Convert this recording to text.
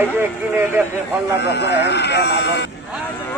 কিনে বেচে ফলনা টলনা হ্যান ত্যান।